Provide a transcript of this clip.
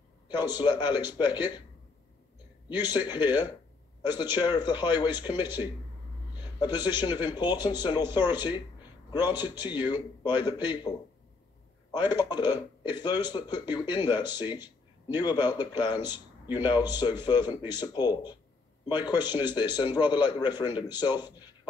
Councillor Alex Beckett, you sit here as the chair of the Highways Committee, a position of importance and authority granted to you by the people. I wonder if those that put you in that seat knew about the plans you now so fervently support. My question is this, and rather like the referendum itself,